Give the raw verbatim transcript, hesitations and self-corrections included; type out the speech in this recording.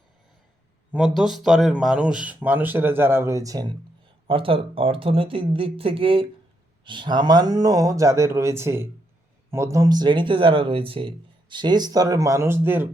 মধ্যস্তরের মানুষ মানুষেরা যারা রয়েছেন, অর্থাৎ অর্থনৈতিক দিক থেকে সামান্য যাদের রয়েছে, মধ্যম শ্রেণীতে যারা রয়েছে, সেই স্তরের মানুষদের।